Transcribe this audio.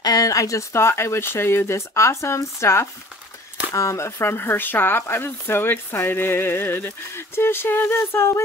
And I just thought I would show you this awesome stuff from her shop. I'm so excited to share this all with